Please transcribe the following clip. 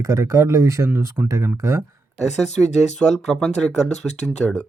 ఇక రికార్డుల విషయం చూసుకుంటే కనుక యశస్వి జైస్వాల్ ప్రపంచ రికార్డు సృష్టించాడు.